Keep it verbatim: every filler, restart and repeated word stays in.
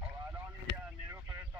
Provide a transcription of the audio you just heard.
الان یه نیرو.